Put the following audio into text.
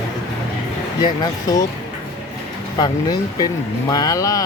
แยกน้ำซุป ฝั่งนึงเป็นหมาล่า